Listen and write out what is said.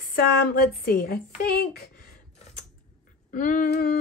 Some, let's see, I think,